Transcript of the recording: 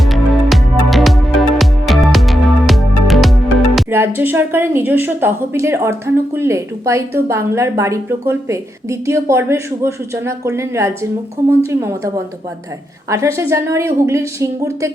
রাজ্য সরকারের নিজস্ব তহবিলের অর্থানুকূল্যে রূপায়িত বাংলার বাড়ি প্রকল্পে দ্বিতীয় পর্বের শুভ সূচনা করলেন রাজ্যের মুখ্যমন্ত্রী মমতা বন্দ্যোপাধ্যায়। 28শে জানুয়ারি হুগলির সিঙ্গুর থেকে।